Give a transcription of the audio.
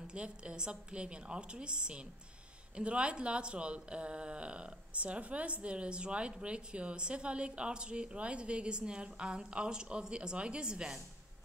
Left subclavian arteries seen. In the right lateral surface, there is right brachiocephalic artery, right vagus nerve, and arch of the azygos vein.